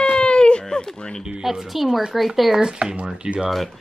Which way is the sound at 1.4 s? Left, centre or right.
Centre.